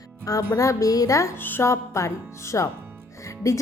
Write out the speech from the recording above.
আমরা মেয়েরা সব পারি, সব।